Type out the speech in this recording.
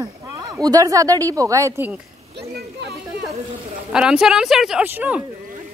उधर ज्यादा डीप होगा I think. आराम से, आराम से अर्चना।